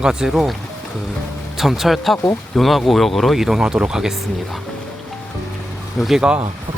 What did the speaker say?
마찬가지로 그 전철 타고 요나고역으로 이동하도록 하겠습니다. 여기가